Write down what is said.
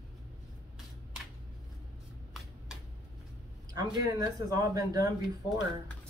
I'm getting this has all been done before.